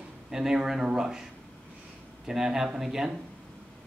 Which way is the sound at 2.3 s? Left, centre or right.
Centre.